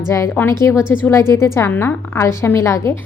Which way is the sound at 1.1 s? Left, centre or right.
Left.